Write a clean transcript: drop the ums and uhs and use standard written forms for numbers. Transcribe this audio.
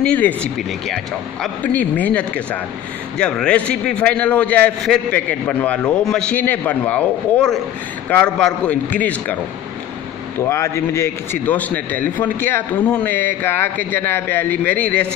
Recipe लेके आ जाओ अपनी मेहनत के साथ। जब रेसिपी फाइनल हो जाए फिर पैकेट बनवा लो, मशीनें बनवाओ और कारोबार को इंक्रीज़ करो। तो आज मुझे किसी दोस्त ने टेलीफोन किया तो उन्होंने कहा कि जनाब अली मेरी रेसिपी।